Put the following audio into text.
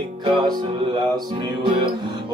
Because it loves me will.